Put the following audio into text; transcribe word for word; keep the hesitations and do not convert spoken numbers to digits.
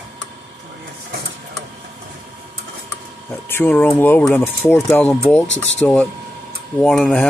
At two hundred ohm load, we're down to four thousand volts. It's still at one and a half.